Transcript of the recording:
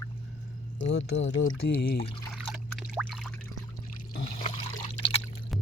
ও দরদি।